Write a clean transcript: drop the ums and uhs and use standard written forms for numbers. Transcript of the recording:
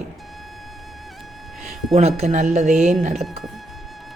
உனக்கு நல்லதே நடக்கும்.